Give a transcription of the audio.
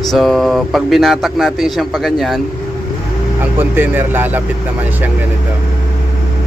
So, pag binatak natin siyang paganyan, ang container lalapit naman siyang ganito.